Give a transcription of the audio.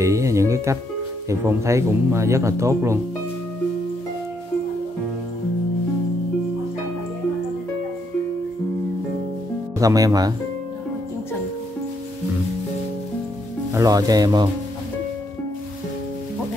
Chỉ những cái cách thì Phong thấy cũng rất là tốt luôn. Thăm em hả? Ừ. Nó lo cho em không?